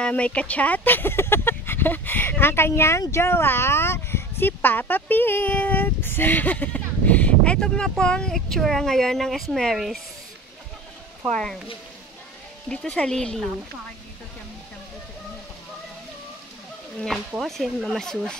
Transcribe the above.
May kachat. Ang kanyang jowa, si Papa Pips. Ito na po ang itsura ngayon ng Esmeris Farm. Dito sa Liliw. Ayan po si Mama Sus.